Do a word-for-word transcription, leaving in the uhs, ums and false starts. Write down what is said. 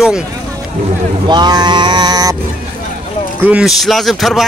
दं। बाब गोमसिलाजोबथारबाय।